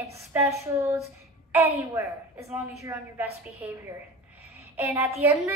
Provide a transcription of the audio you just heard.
In specials, anywhere, as long as you're on your best behavior. And at the end of